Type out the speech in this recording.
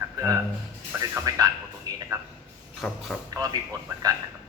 เพื่อบันทึกคำให้การของตรงนี้นะครับ ครับครับ เพราะว่ามีผลเหมือนกันนะครับ